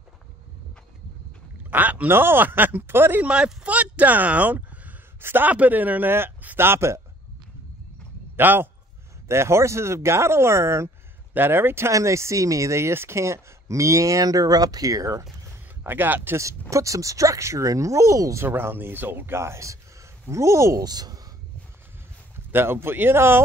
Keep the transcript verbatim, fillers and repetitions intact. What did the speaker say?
I, no, I'm putting my foot down. Stop it, internet. Stop it. No, the horses have got to learn that every time they see me, they just can't meander up here. I got to put some structure and rules around these old guys. Rules. That, you know,